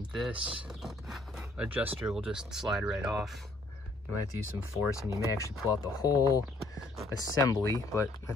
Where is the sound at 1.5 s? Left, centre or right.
Centre.